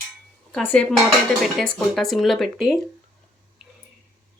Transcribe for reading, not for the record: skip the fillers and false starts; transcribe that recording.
కాసేపు మూత అయితే పెట్టేసుకుంటా సిమ్లో పెట్టి.